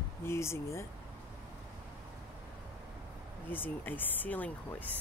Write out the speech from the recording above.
Using a ceiling hoist.